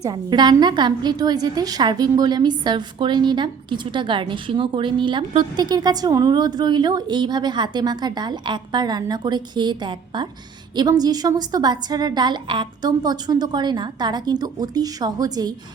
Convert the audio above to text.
জানিয়ে। রান্না কমপ্লিট হয়ে যেতে সার্ভিং বলে আমি সার্ভ করে নিলাম, কিছুটা গার্নিশিংও করে নিলাম। প্রত্যেকের কাছে অনুরোধ রইল, এইভাবে হাতে মাখা ডাল একবার রান্না করে খেয়ে দেখবার। এবং যে সমস্ত বাচ্চারা ডাল একদম পছন্দ করে না, তারা কিন্তু অতি সহজেই